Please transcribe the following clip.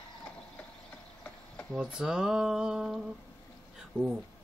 باجا. او.